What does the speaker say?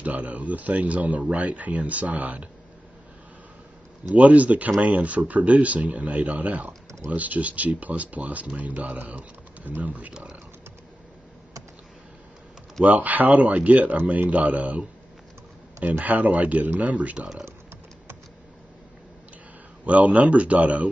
.o, the things on the right hand side, what is the command for producing an a.out? Well, it's just g++ main.o and numbers.o. Well, how do I get a main.o and how do I get a numbers.o? Well, numbers.o,